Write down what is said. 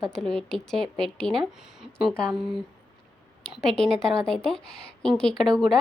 పత్తులు పెట్టిన. ఇంకా పెట్టిన తర్వాత అయితే ఇంక ఇక్కడ కూడా.